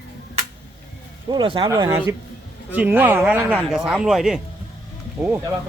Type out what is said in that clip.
โลละ350 สิ้นงัวหาลังร้านก็300เด้ โอ้ แต่ว่า